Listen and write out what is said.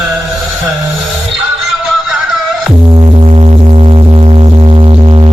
(no speech)